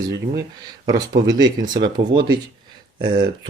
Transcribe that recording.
З людьми, розповіли, як він себе поводить.